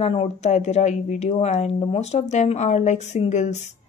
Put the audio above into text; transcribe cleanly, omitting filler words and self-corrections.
ನೋಡ್ತಾ ಇದ್ದೀರಾ ಈ video, and most of them are like singles.